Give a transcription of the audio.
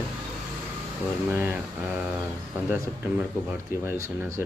और मैं 15 सितंबर को भारतीय वायुसेना से।